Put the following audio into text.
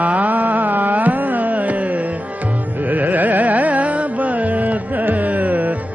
(no speech)